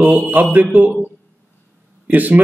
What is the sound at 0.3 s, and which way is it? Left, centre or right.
Speech, right.